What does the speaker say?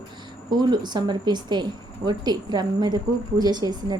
పూలు సమర్పిస్తే ఒట్టి ప్రమిదకు పూజ చేసిన.